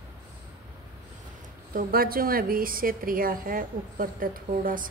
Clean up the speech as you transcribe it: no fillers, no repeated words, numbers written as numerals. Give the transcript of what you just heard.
तो बाजू में भी इसे तरिया है, ऊपर तै थोड़ा सा।